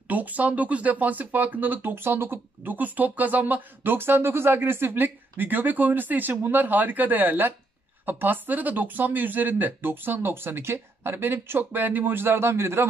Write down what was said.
99 defansif farkındalık, 99 top kazanma, 99 agresiflik. Bir göbek oyuncusu için bunlar harika değerler. Ha, pasları da 90 ve üzerinde. 90-92. Hani benim çok beğendiğim oyunculardan biridir ama.